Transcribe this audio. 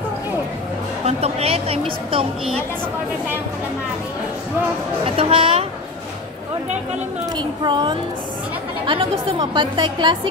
Pantong et, I miss tong eat. Order tayong calamari. Ito ha? Order calamari. King prawns. Ano gusto mo? Pad Thai classic?